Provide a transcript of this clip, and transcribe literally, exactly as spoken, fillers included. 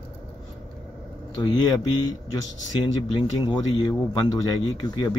तो ये अभी जो C N G blinking हो रही है वो बंद हो जाएगी, क्योंकि अभी।